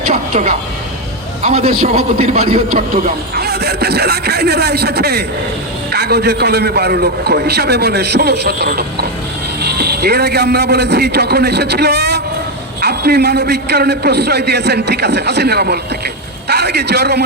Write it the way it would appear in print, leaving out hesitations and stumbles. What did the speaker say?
চট্টগ্রাম, আমাদের সভাপতির বাড়িও চট্টগ্রাম। আমাদের দেশে রাখাইনেরা এসেছে কাগজে কলমে 12 লক্ষ, হিসাবে বলে 16-17 লক্ষ। এর আগে আমরা বলেছি, যখন এসেছিল আপনি মানবিক কারণে প্রশ্রয় দিয়েছেন, ঠিক আছে, হাসিনার আমল থেকে। তার আগে জিয়াউর রহমান।